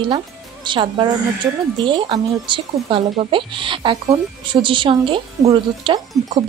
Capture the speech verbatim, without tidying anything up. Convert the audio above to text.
দিলাম স্বাদ বাড়ানোর জন্য। দিয়ে আমি হচ্ছে খুব ভালোভাবে এখন সুজির সঙ্গে গুঁড়ো দুধটা খুব।